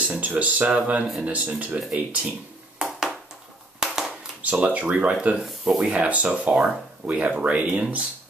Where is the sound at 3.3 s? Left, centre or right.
Centre.